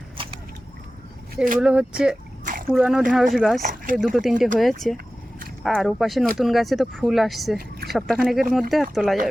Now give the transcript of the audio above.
এগুলো হচ্ছে পুরানো ঢেঁড়স গাছ, এই দুটো তিনটে হয়েছে। আর ওপাশে নতুন গাছে তো ফুল আসছে, সপ্তাহখানেকের মধ্যে আর তোলা যাবে।